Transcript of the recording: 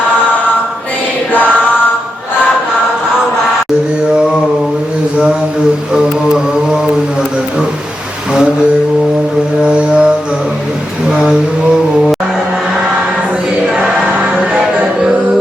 Sabbītiyo vivajjantu, sabbarogo vinassatu, mā te bhavatvantarāyo, sukhī dīghāyuko bhava.